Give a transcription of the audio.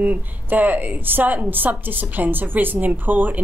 There, certain subdisciplines have risen in